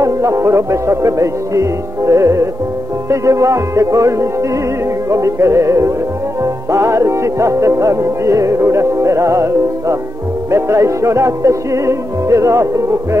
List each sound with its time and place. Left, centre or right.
0.0 s music: right